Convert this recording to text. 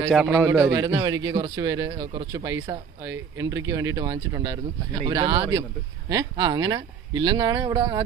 വരുന്ന വഴിക്ക് കുറച്ച് പേര് കുറച്ച് പൈസ എൻട്രിക്ക് വേണ്ടിയിട്ട് വാങ്ങിച്ചിട്ടുണ്ടായിരുന്നു. അവരാദ്യം അങ്ങനെ ഇല്ലെന്നാണ് ഇവിടെ.